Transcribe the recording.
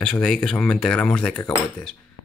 Eso de ahí que son 20 gramos de cacahuetes.